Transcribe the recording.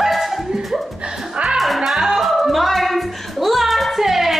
I don't know. Mine's latte.